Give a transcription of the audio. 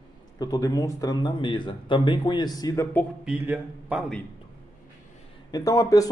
Que eu estou demonstrando na mesa, também conhecida por pilha palito. Então a pessoa